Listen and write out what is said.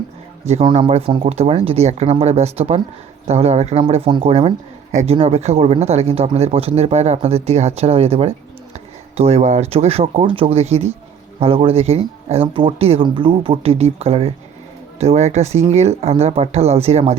যে কোনো নাম্বারে ফোন করতে পারেন। যদি একটা নাম্বারে ব্যস্ত পান তাহলে আরেকটা নাম্বারে ফোন করে নেবেন, একজনের অপেক্ষা করবেন না, তাহলে কিন্তু আপনাদের পছন্দের পায়রা আপনাদের থেকে হাতছাড়া হয়ে যেতে পারে। তো এবার চোখের শখ করুন, চোখ দেখিয়ে দিই, ভালো করে দেখে নিন। একদম পট্টি দেখুন, ব্লু পট্টি ডিপ কালারের। তো এবার একটা সিঙ্গেল আন্ধ্রা পাঠা লালসিরা মাদি।